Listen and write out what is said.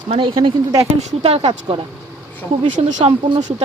মানে এখানে কিন্তু দেখেন সুতার কাজ করা, খুবই সুন্দর, সম্পূর্ণ সুতার।